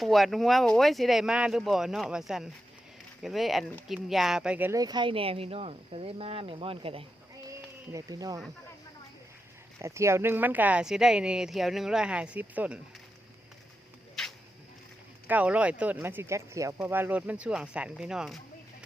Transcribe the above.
ปวดหัวว่าโอ้ยสิได้มาหรือบ่เนาะว่าซั่น ก็เลยอันกินยาไปก็เลยไข้แน่พี่น้องก็เลยมาแม่ม่อนก็ได้ เดี๋ยวพี่น้อง แต่เที่ยวหนึ่งมันก็สิได้ในเที่ยวหนึ่ง150ต้น900ต้นมันสิจักเที่ยวเพราะว่ารถมันช่วงสั่นพี่น้อง